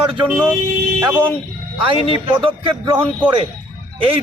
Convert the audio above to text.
জন্য এবং আইনি পদক্ষেপ গ্রহণ করে এই।